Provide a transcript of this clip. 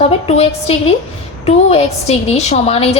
হবে 2x degree. 2x degree সমান এই যে।